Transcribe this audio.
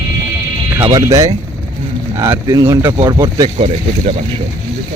খাবার দেয় আর 3 ঘন্টা পর পর চেক করে প্রতিটা বাক্স।